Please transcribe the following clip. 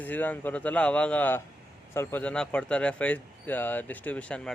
Season ಬರುತ್ತಲ್ಲ, ಆವಾಗ ಸ್ವಲ್ಪ ಜನ ಕೊಡ್ತಾರೆ, ಪ್ರೈಸ್ ಡಿಸ್ಟ್ರಿಬ್ಯೂಷನ್.